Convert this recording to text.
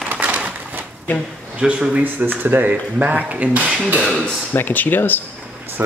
Just released this today, Mac and Cheetos. Mac and Cheetos?